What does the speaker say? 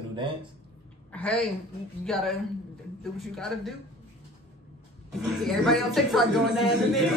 New dance? Hey, you gotta do what you gotta do. See everybody on TikTok doing that in a minute.